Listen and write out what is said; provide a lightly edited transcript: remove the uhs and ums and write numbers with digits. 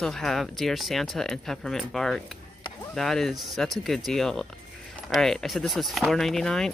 Also have Dear Santa and Peppermint Bark. That's a good deal. All right, I said this was $4.99.